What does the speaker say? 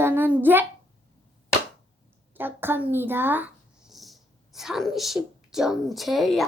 저는 예! 약합니다. 30점 제일.